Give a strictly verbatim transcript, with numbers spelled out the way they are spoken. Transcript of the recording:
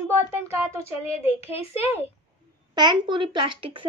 Ball pen का है, तो चलिए देखें इसे। पेन पूरी प्लास्टिक से।